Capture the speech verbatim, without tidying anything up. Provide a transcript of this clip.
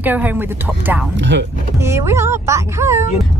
Go home with the top down. Here we are, back home.